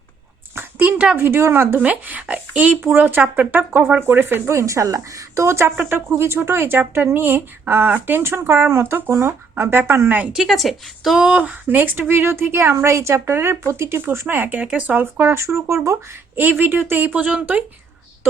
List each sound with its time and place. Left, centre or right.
0.5 s a sound: right
1.1 s speech: right
1.8 s speech: right
2.8 s speech: right
4.5 s a woman's voice: right
10.3 s speech: centre
11.2 s speech: right
15.6 s a woman's voice: right
16.3 s speech: right